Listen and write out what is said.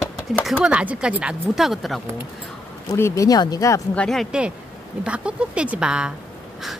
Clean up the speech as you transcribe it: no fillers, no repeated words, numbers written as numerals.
근데 그건 아직까지 나도 못하겠더라고. 우리 매니아 언니가 분갈이 할 때 막 꾹꾹 대지 마.